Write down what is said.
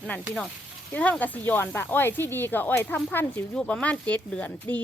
นั่นพี่น้อง ที่ท่านก็สิย้อนปะอ้อยที่ดีก็อ้อยทำพันธุ์สิอยู่ประมาณ7 เดือนดี